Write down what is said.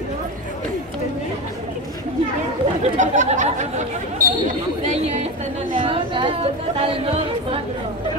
Señor, esto no le hago caso. Está loco.